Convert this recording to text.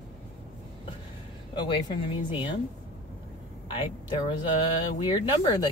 Away from the museum, there was a weird number that